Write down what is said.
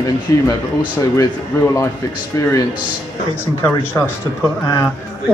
And humour, but also with real life experience. It's encouraged us to put our